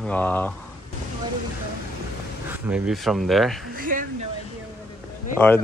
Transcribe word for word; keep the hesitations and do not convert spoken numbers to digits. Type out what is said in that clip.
Wow. Where do we go? Maybe from there. We have no idea where to go. Or.